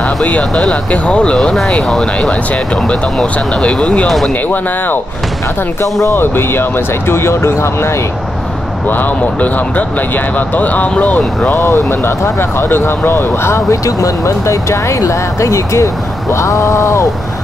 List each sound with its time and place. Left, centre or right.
0.0 s speech: centre
5.8 s speech: left
8.8 s speech: left